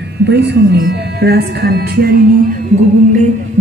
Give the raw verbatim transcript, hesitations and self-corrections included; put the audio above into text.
बै समनि राजखान्थियारिनि गुबुंले।